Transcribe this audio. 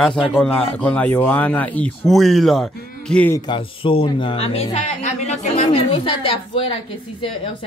Casa con la Joana y Juila, qué casona. A mí lo que más me gusta es de afuera, que sí se, o sea,